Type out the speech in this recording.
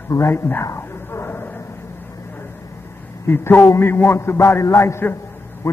Right now. He told me once about Elisha. When